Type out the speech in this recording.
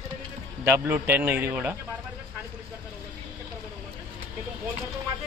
W10 ఇది కూడా.